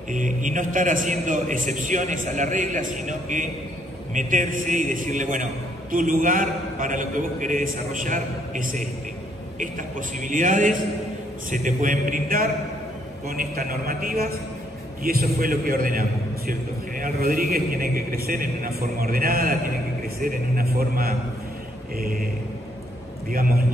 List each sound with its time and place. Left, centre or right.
0.1 s a man's voice: right